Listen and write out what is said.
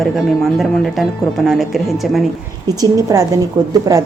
మేమందరం ఉండటానికి కృపను అనుగ్రహించమని ఈ చిన్ని ప్రార్థన, కొద్ది ప్రార్థన.